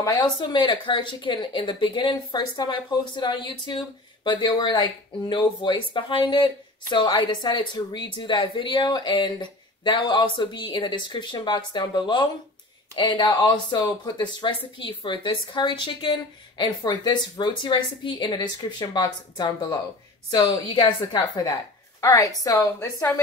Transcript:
I also made a curry chicken in the beginning, first time I posted on YouTube, but there were like no voice behind it. So I decided to redo that video, and that will also be in the description box down below. And I'll also put this recipe for this curry chicken and for this roti recipe in the description box down below. So you guys look out for that. All right, so let's start.